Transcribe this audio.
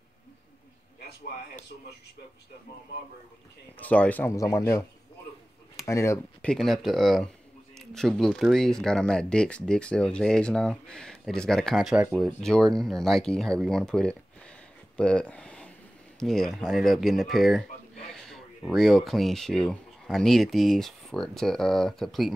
That's why I had so much respect for Stephon Marbury when he came out. Sorry, something was on my nail. I ended up picking up the True Blue 3s. Got them at Dick's. Dick's sells J's now. They just got a contract with Jordan or Nike, however you want to put it. But yeah, I ended up getting a pair. Real clean shoe. I needed these for to complete.